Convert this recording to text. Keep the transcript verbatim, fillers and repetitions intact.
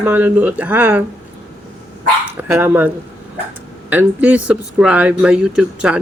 Mga nanonood ha. Salamat. And please subscribe my YouTube channel.